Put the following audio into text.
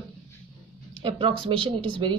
Approximation, it is very